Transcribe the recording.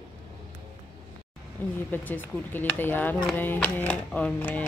ये बच्चे स्कूल के लिए तैयार हो रहे हैं और मैं।